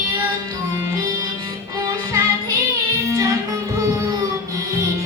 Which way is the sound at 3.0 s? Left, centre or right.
Right.